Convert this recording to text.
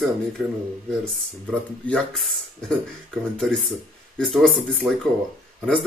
Nije krenuo vers, brat Jaks komentarisao. Vi ste 8 dislajkova. A ne znam.